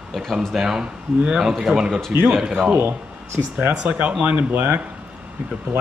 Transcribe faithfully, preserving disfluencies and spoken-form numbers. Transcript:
That comes down. Yeah. I don't think I want to go too thick You know what'd be at all. cool? Since that's like outlined in black, I think the black.